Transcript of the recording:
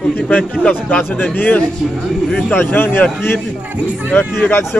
Aqui com a equipe das Endemias, Luiz Tajani e a equipe. Eu aqui agradecer.